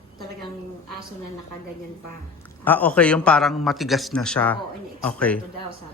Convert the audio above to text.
Talagang aso na nakaganyan pa. Ah, okay. Yung parang matigas na siya. Oo, ini-eksperto daw. Sabi.